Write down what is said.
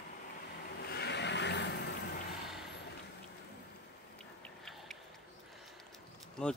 Môi.